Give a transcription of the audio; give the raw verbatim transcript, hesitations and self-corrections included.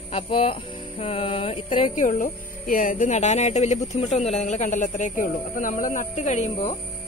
അപ്പോ ഇത്രയൊക്കെ ഉള്ളൂ. ഇത് നടാനായിട്ട് വലിയ ബുദ്ധിമുട്ടൊന്നുമില്ല, നിങ്ങൾ കണ്ടല്ലോ, ഇത്രയൊക്കെ ഉള്ളൂ. അപ്പൊ നമ്മൾ നട്ട് കഴിയുമ്പോൾ